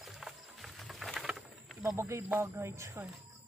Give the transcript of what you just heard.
Ibabagay-bagay, char.